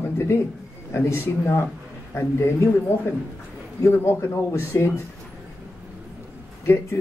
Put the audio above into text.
Today, and he's seen that. And Neilly Mochan always said, get two